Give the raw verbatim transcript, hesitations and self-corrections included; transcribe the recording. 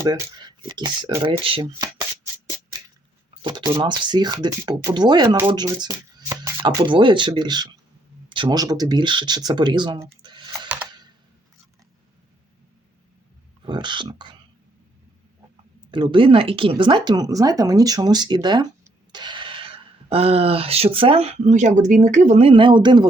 Якісь речі. Тобто у нас всіх по двоє народжується, а по двоє чи більше? Чи може бути більше, чи це по-різному? Вершник. Людина і кінь. Ви знаєте, знаєте, мені чомусь іде, що це, ну, якби двійники, вони не один в